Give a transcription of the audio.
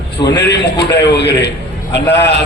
सोनेरी मुकुट आहे वगैरे. आणि.